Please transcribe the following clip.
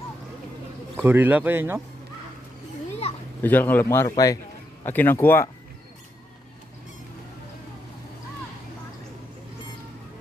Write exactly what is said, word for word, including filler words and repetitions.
Gorila apa ya, Nyong? Gorila. Jajal ngelem ngarep ae. Aki nang gua.